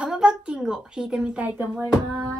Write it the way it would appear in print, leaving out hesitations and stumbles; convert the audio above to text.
カムバッキングを弾いてみたいと思います。